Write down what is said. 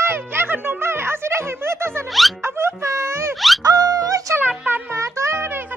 ยายขนมมาให้ เอาสิได้ให้มือตัวสนะ เอามือไป โอ้ย ฉลาดปานหมาตัวได้ข